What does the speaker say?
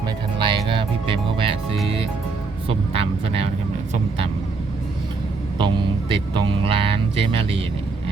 ไม่ทันไรก็พี่เปรมก็แวะซื้อ ส้มตำซะแล้วนะครับเนี่ยส้มตำ ตรงติดตรงร้านเจแมรีนี่